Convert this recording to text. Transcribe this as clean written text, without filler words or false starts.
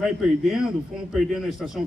Vai perdendo, fomos perdendo a estação.